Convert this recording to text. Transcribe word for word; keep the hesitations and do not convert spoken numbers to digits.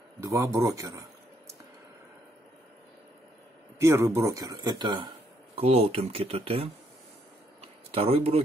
Два брокера. Первый брокер — это Cloud M Q T T. Второй брокер.